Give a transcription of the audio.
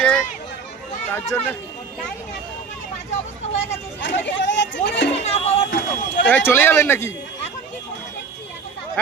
তার জন্য চলে যাবেন নাকি?